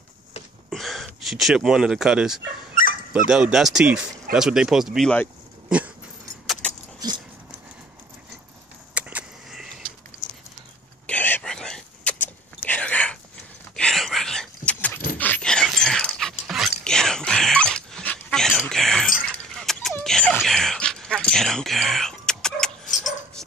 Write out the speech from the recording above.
She chipped one of the cutters. But that's teeth. That's what they supposed to be like. Come here, Brooklyn. Get him, girl. Get him, Brooklyn. Get him, girl. Get him, girl. Get him, girl. Get him, girl. Get him, girl.